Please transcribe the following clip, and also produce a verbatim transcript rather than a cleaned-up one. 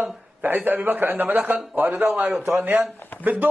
في حديث أبي بكر عندما دخل ووجدهما تغنيان بالدف.